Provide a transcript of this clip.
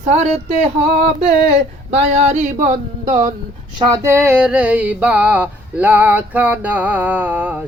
সারতে হবে মায়ারি বন্ধন সাদের এই বা লাখানা।